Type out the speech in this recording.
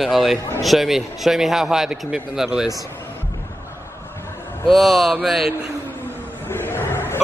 Ollie, show me how high the commitment level is. Oh, mate.